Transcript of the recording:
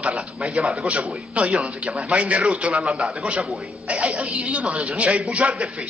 Parlato. Mi hai chiamato, cosa vuoi? No, io non ti ho chiamato. Mi hai interrotto nell'andata, cosa vuoi? Io non ho detto niente. Sei bugiardo e fesso.